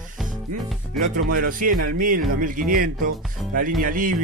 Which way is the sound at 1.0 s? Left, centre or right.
Centre.